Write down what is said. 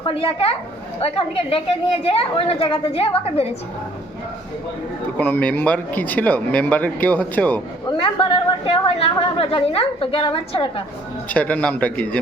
খলিয়াকে ওইখান থেকে ডেকে নিয়ে যেয়ে অন্য জায়গাতে যেয়ে ওকে মেরেছে। তো কোনো মেম্বার কি ছিল? মেম্বারের কেউ হচ্ছে ও? ও মেম্বারের ওর কেউ হয় না হয় আমরা জানি না, তো গ্রামের ছেলেটা। সেটার নামটা কি যে?